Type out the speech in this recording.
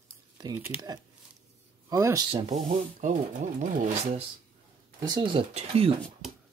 Then you do that. Oh, that was simple. What level is this? This is a 2.